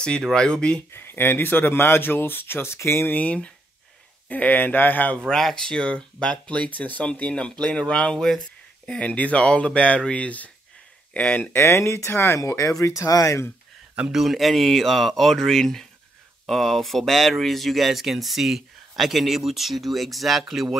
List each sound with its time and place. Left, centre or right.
0.2 s speech: centre
0.9 s speech: left
3.1 s speech: left
5.3 s speech: centre; by 11.5 s left
11.5 s speech: left
12.4 s speech: left
14.1 s speech: centre